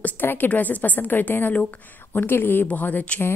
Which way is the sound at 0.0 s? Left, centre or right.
Left.